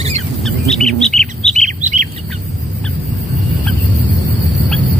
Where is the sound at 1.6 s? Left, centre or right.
Right.